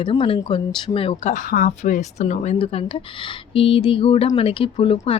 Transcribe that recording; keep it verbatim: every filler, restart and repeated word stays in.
మనం కొంచెమే ఒక హాఫ్ వేస్తున్నాం, ఎందుకంటే ఇది కూడా మనకి పులుపు.